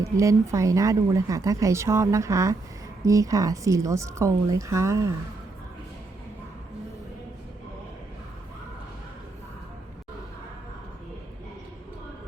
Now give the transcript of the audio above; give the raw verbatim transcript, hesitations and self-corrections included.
เล่นไฟน่าดูเลยค่ะ ถ้าใครชอบนะคะ นี่ค่ะ สี rose gold เลยค่ะ